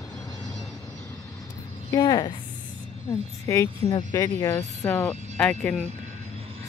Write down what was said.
Yes, I'm taking a video so I can.